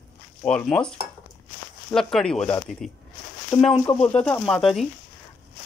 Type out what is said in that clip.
Almost लक्कड़ ही हो जाती थी। तो मैं उनको बोलता था, माता जी।